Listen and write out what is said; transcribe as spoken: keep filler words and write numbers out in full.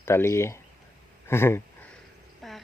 ตาลี ปลา